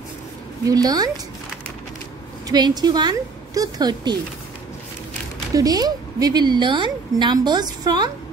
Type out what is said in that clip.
You learned 21 to 30. Today we will learn numbers from